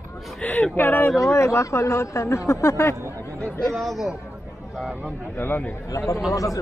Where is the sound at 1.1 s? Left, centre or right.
Left.